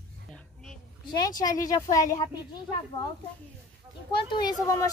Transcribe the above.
Gente, a Lídia foi ali rapidinho, já volta. Enquanto isso, eu vou mostrar.